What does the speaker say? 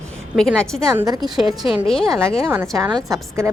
మీకు నచ్చితే అందరికీ షేర్ చేయండి. అలాగే మన ఛానల్ సబ్స్క్రైబ్.